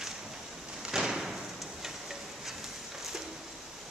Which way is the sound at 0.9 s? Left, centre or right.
Centre.